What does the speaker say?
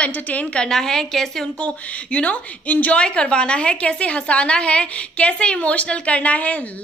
Entertain करना है, कैसे उनको इंजॉय करवाना है, कैसे हंसाना है, कैसे इमोशनल करना है।